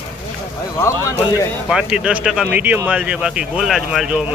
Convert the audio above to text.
5થી 10% medium માલ છે, બાકી ગોલા જ માલ જોવા.